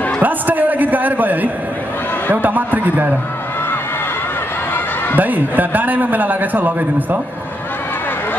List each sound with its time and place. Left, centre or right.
0.2 s a sound: right
2.4 s a man's voice: right
5.1 s a man's voice: right